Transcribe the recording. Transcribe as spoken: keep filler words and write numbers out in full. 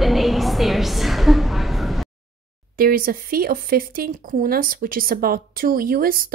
Eighty stairs. There is a fee of fifteen kunas, which is about two U S.